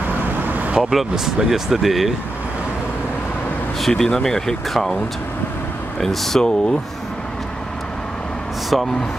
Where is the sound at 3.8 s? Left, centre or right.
Centre.